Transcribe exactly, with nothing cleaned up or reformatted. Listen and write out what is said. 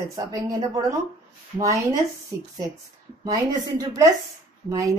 X. அப்போ இங்கே என்ன போடணும்? Minus six x. Minus into plus minus.